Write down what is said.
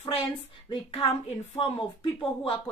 Friends, they come in form of people who are.